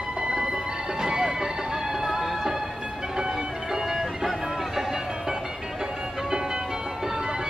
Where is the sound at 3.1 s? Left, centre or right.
Centre.